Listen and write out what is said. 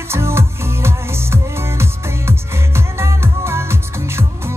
To white, I stare into space, and I know I lose control.